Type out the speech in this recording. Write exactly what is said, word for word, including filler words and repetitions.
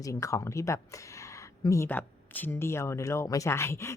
สิ่งของที่แบบ มีแบบชิ้นเดียวในโลกไม่ใช่